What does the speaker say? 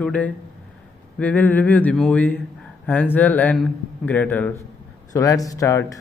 Today we will review the movie Hansel and Gretel. So let's start.